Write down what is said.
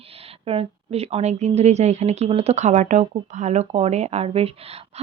কারণ বেশ অনেক দিন ধরেই যাই। এখানে কী বলতো, খাবারটাও খুব ভালো করে আর বেশ।